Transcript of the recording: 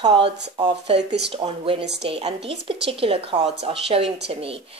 Cards are focused on Wednesday, and these particular cards are showing to me